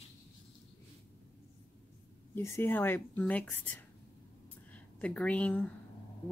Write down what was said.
You see how I mixed the green